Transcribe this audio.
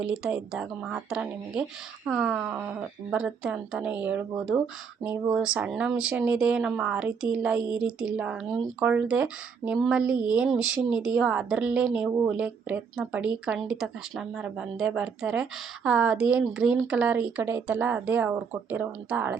ಹೊಲಿತಾ ಇದ್ದಾಗ ಮಾತ್ರ ನಿಮಗೆ ಬರುತ್ತೆ ಅಂತಲೇ ಹೇಳ್ಬೋದು. ನೀವು ಸಣ್ಣ ಮಿಷನ್ ಇದೆ, ನಮ್ಮ ಆ ರೀತಿ ಇಲ್ಲ ಈ ರೀತಿ ಇಲ್ಲ ಅಂದ್ಕೊಳ್ಳದೆ ನಿಮ್ಮಲ್ಲಿ ಏನು ಮಿಷಿನ್ ಇದೆಯೋ ಅದರಲ್ಲೇ ನೀವು ಹೊಲಿಯೋಕ್ಕೆ ಪ್ರಯತ್ನ ಪಡಿ. ಖಂಡಿತ ಕಸ್ಟಮರ್ ಬಂದೇ ಬರ್ತಾರೆ. ಅದೇನು ಗ್ರೀನ್ ಕಲರ್ ಈ ಕಡೆ ಐತಲ್ಲ, ಅದೇ ಅವ್ರು ಕೊಟ್ಟಿರುವಂಥ.